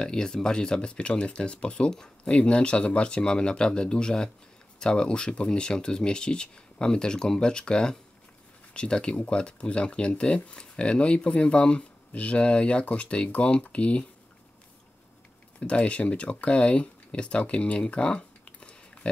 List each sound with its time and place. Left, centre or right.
0.0 s speech: centre
9.1 s speech: left
15.6 s speech: left